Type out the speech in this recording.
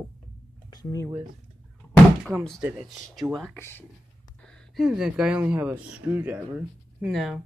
Helps me with when it comes to destruction. Seems like I only have a screwdriver. No.